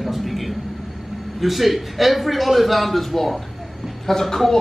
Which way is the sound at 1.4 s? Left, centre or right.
Centre.